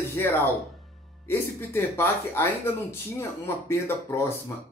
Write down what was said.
Geral. Esse Peter Parker ainda não tinha uma perda próxima.